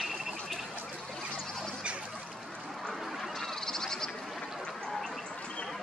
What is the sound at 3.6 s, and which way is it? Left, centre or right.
Frog, centre.